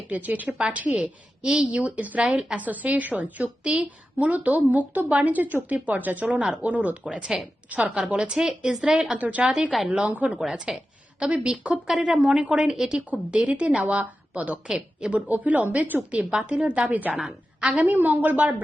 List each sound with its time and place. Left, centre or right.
0.1 s a woman's voice: right
0.4 s a woman's voice: centre
2.3 s speech: centre
2.6 s a woman's voice: right; by 9.1 s centre
9.1 s a woman's voice: right
9.4 s a woman's voice: right
10.4 s a woman's voice: centre
12.7 s speech: centre
13.3 s a woman's voice: right
14.7 s speech: centre
15.1 s a woman's voice: right
17.2 s a woman's voice: centre
17.7 s a woman's voice: right